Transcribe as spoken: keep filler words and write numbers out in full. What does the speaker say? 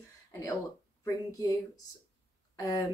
and it'll bring you um,